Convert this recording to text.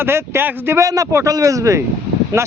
Tax দিবে না পটল বেচবে না?